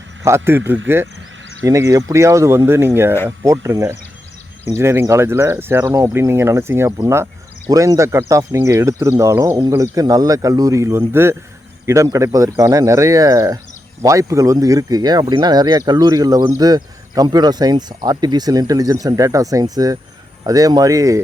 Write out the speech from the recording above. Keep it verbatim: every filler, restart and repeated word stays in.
காத்துக்கிட்டு இருக்கு. இன்றைக்கி எப்படியாவது வந்து நீங்கள் போட்டுருங்க. இன்ஜினியரிங் காலேஜில் சேரணும் அப்படின்னு நீங்கள் நினச்சிங்க அப்படின்னா, குறைந்த கட் ஆஃப் நீங்கள் எடுத்திருந்தாலும் உங்களுக்கு நல்ல கல்லூரியில் வந்து இடம் கிடைப்பதற்கான நிறைய வாய்ப்புகள் வந்து இருக்குது. ஏன் அப்படின்னா, நிறைய கல்லூரிகளில் வந்து computer science, artificial intelligence and data science, அதே மாதிரி.